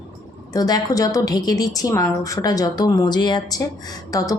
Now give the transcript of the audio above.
তো দেখো যত ঢেকে দিচ্ছি মাংসটা যত মজে যাচ্ছে তত।